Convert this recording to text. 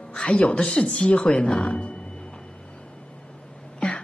还有的是机会呢。